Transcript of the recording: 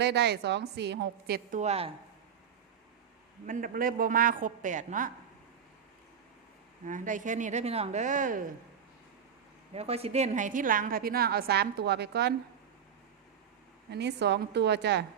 เลยได้ 2 4 6 7 ตัว มันเลยบ่มาครบแปดเนาะ ได้แค่นี้เด้อพี่น้องเด้อ เดี๋ยวค่อยสิเด่นให้ที่หลังค่ะพี่น้อง เอาสามตัวไปก่อน อันนี้สองตัวจ้ะ